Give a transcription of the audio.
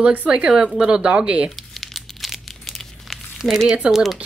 Looks like a little doggy. Maybe it's a little